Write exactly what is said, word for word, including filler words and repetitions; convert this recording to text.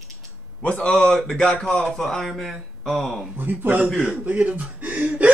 What's uh the guy called for Iron Man? Um, the computer. Look at the.